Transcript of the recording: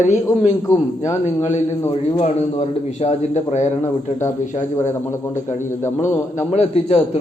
മിങ്കും, ഞാൻ നിങ്ങളിൽ നിന്ന് ഒഴിവാണ് എന്ന് പറഞ്ഞിട്ട് പിശാചിന്റെ പ്രേരണ വിട്ടിട്ട് ആ പിശാജ് പറയാം നമ്മളെ കൊണ്ട് കഴിയില്ല, നമ്മളെത്തിച്ചാൽ.